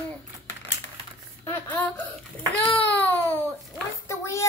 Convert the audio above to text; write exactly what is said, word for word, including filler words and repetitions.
Uh-uh. No! What's the wheel?